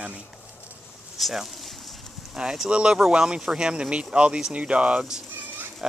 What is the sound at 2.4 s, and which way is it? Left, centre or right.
Speech, centre.